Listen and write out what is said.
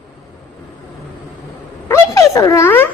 Hi-fi சொல்றான்.